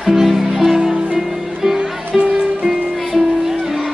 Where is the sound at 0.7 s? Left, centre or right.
Centre.